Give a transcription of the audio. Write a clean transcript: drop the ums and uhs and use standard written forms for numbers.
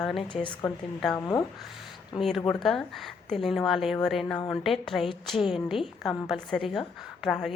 చేసుకొని తింటాము. మీరు కూడా తెలియని వాళ్ళు ఎవరైనా ఉంటే ట్రై చేయండి కంపల్సరీగా. రాగి.